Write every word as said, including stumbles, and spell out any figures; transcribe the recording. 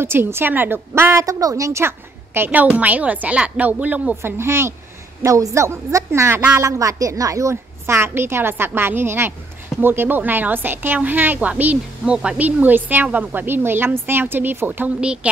Chỉnh xem là được ba tốc độ nhanh chậm. Cái đầu máy của nó sẽ là đầu bu lông một phần hai, đầu rỗng, rất là đa năng và tiện lợi luôn. Sạc đi theo là sạc bàn như thế này. Một cái bộ này nó sẽ theo hai quả pin, một quả pin mười cell và một quả pin mười lăm cell trên pin phổ thông đi kèm.